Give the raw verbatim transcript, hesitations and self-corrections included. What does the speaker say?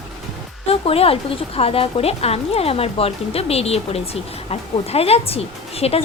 তো করে অল্প কিছু খাওয়া দাওয়া করে আমি আর আমার বর কিন্তু বেরিয়ে পড়েছি। আর কোথায় যাচ্ছি সেটা।